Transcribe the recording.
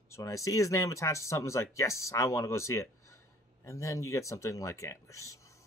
So when I see his name attached to something, it's like, yes, I want to go see it. And then you get something like Antlers.